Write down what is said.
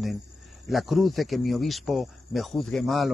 La cruz de que mi obispo me juzgue mal.